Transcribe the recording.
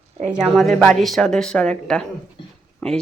এই যে আমাদের বাড়ির সদস্য আর একটা। এই।